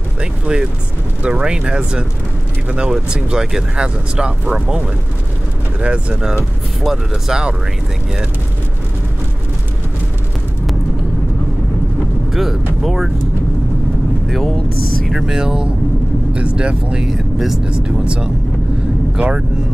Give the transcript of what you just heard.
Thankfully, the rain hasn't, even though it seems like it hasn't stopped for a moment, it hasn't flooded us out or anything yet. Good Lord, the old Cedarmill is definitely in business doing something. Garden